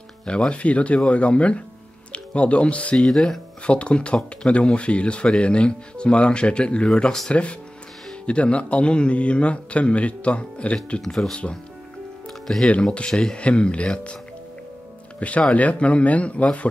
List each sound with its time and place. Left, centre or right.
0.2 s speech: centre
3.1 s speech: centre
3.6 s speech: left
11.0 s speech: centre
12.3 s music: centre
13.1 s speech: centre
13.4 s speech: left
15.1 s speech: left